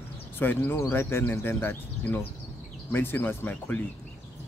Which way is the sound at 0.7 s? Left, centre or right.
Left.